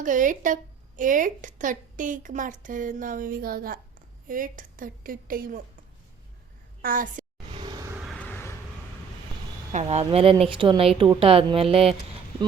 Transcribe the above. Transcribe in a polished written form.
8:30ಗೆ ಮಾಡ್ತಾಯಿದ್ದೀವಿ ನಾವು ಇವಾಗ. 8:30 ಟೈಮು. ಅದಾದಮೇಲೆ ನೆಕ್ಸ್ಟು ನೈಟ್ ಊಟ ಆದಮೇಲೆ.